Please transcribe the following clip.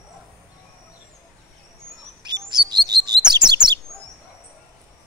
(no speech)